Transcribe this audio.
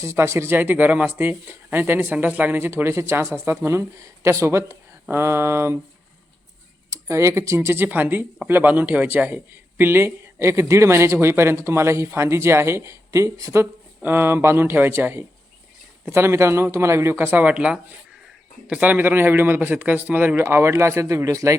तासीर जी आहे ती गरम असते आणि त्यांनी संडास लागण्याचे थोडेसे चान्स असतात, म्हणून त्यासोबत एक चिंचेची फांदी आपल्याला बांधून ठेवायची आहे. पिल्ले 1-1.5 महिन्याचे होईपर्यंत तुम्हाला ही फांदी जी आहे ती सतत बांधून ठेवायची आहे. तर चला मित्रांनो, तुम्हाला व्हिडिओ कसा वाटला? तर चला मित्रांनो, ह्या व्हिडिओमध्ये बस इतकंच. तुम्हाला व्हिडिओ आवडला असेल तर व्हिडिओस लाईक.